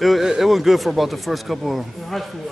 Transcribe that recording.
It went good for about the first couple.